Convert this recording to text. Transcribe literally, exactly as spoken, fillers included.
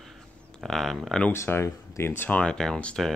Um, and also the entire downstairs.